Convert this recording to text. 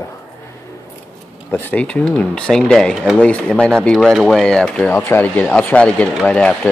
But stay tuned. Same day. At least it might not be right away after. I'll try to get it right after.